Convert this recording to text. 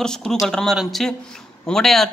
Screw கழட்டுற மாதிரி இருந்துச்சு. உங்கள்கிட்ட.